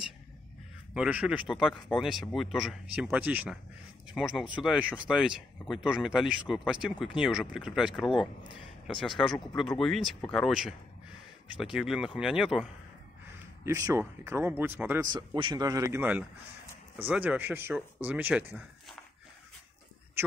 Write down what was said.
Но решили, что так вполне себе будет тоже симпатично. То есть можно вот сюда еще вставить какую-нибудь тоже металлическую пластинку и к ней уже прикреплять крыло. Сейчас я схожу, куплю другой винтик покороче, потому что таких длинных у меня нету. И все. И крыло будет смотреться очень даже оригинально. Сзади вообще все замечательно.